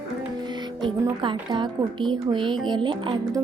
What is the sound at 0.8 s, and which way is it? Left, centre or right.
Speech, centre.